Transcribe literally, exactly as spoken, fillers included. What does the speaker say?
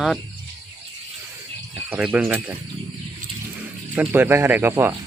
ด เดี๋ยวเข้าไปเบิ่งกันจ้ะ เพิ่นเปิดไว้เท่าใดก็พ่อ